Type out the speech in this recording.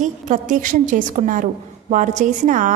ప్రత్యక్షం చేసుకున్నారు. వారు చేసిన.